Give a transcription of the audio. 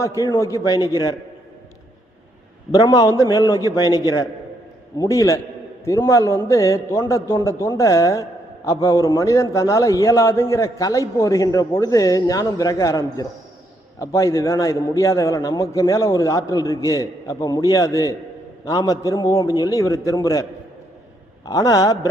கீழ் நோக்கி பயணிக்கிறார், பிரம்மா வந்து மேல் நோக்கி பயணிக்கிறார். முடியல. திருமால் வந்து தோண்ட தோண்ட தோண்ட அப்போ ஒரு மனிதன் தன்னால் இயலாதுங்கிற களைப்பு வருகின்ற பொழுது ஞானம் பிறக்க ஆரம்பிச்சிடும். அப்பா இது வேணாம், இது முடியாத வேலை, நமக்கு மேலே ஒரு ஆற்றல் இருக்கு, அப்போ முடியாது, நாம் திரும்புவோம் அப்படின்னு சொல்லி இவர் திரும்புகிறார். ஆனால்